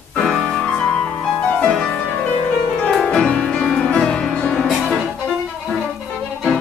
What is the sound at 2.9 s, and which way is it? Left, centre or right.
Music, centre.